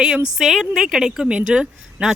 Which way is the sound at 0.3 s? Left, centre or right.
Centre.